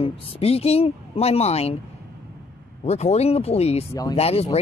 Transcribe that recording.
Speaking my mind, recording the police, that is.